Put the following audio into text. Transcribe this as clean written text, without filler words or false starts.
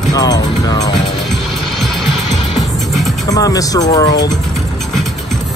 Oh no. Come on, Mr. World.